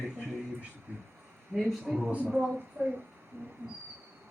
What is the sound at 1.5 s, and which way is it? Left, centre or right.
Speech, centre.